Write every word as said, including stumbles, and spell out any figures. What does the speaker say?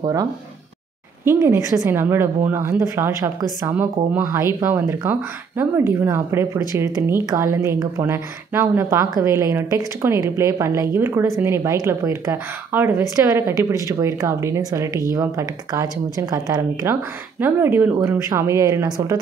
போகிறான். இங்கே next sign நம்மளோட போன் அந்த ஃப்ளவர் ஷாப்புக்கு செம கோமா ஹைப்பாக வந்திருக்கான். நம்ம டிவனை அப்படியே பிடிச்சி இழுத்து, நீ காலிலேருந்து எங்கே போன, நான் உன்னை பார்க்கவே இல்லை, என்னோட டெக்ஸ்ட்டுக்கும் நீ ரிப்ளை பண்ணல, இவர் கூட சேர்ந்து நீ பைக்கில் போயிருக்க, அவரோட வெஸ்ட்டை வேறு கட்டி பிடிச்சிட்டு போயிருக்கா அப்படின்னு சொல்லிட்டு இவன் பாட்டுக்கு காய்ச்சி முச்சுன்னு கத்த ஆரம்பிக்கிறான். நம்மளோட டிவன் ஒரு நிமிஷம் அமைதியாக இரு, நான் சொல்கிறது.